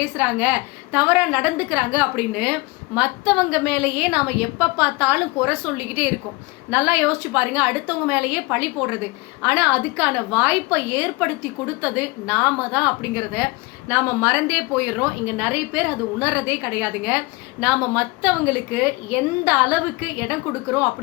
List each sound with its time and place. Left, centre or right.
0.2 s a woman's voice: centre